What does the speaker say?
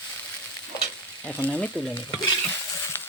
এখন আমি তুলে নেব।